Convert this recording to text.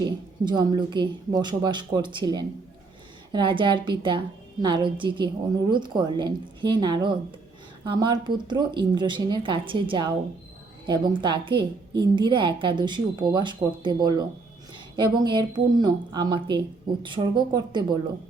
যমলোকে বসবাস করছিলেন। রাজার পিতা নারদজিকে অনুরোধ করলেন, হে নারদ, আমার পুত্র ইন্দ্রসেনের কাছে যাও এবং তাকে ইন্দিরা একাদশী উপবাস করতে বলো এবং এর পুণ্য আমাকে উৎসর্গ করতে বলো।